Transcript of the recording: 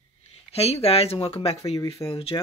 Hey you guys, and welcome back for your Refill Joe.